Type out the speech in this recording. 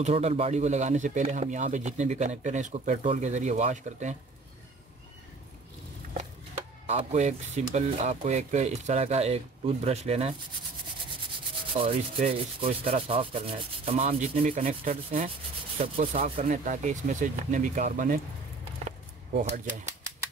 Throttle body को लगाने से पहले हम यहाँ पे जितने भी कनेक्टर हैं इसको पेट्रोल के ज़रिए वॉश करते हैं। आपको एक इस तरह का एक टूथब्रश लेना है और इस पर इसको इस तरह साफ़ करना है। तमाम जितने भी कनेक्टर्स हैं सबको साफ़ करना है ताकि इसमें से जितने भी कार्बन है वो हट जाए।